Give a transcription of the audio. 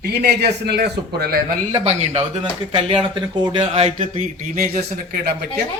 ടീനേജേഴ്സിനെല്ലാം super അല്ലേ? നല്ല ഭംഗിയുണ്ടാവും. ഇത് നിങ്ങൾക്ക് കല്യാണത്തിന് കൂടെ ആയിട്ട് ടീനേജേഴ്സിനൊക്കെ ഇടാൻ പറ്റിയ.